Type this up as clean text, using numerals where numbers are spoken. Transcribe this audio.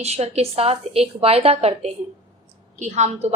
परमेश्वर के साथ एक वायदा करते हैं कि हम।